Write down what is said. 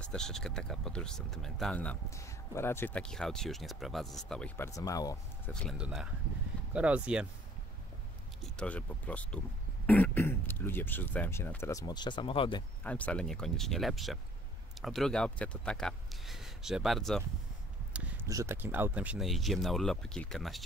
Jest troszeczkę taka podróż sentymentalna, bo raczej takich aut się już nie sprowadza, zostało ich bardzo mało ze względu na korozję i to, że po prostu ludzie przerzucają się na coraz młodsze samochody, a wcale niekoniecznie lepsze. A druga opcja to taka, że bardzo dużo takim autem się najeździłem na urlopy kilkanaście.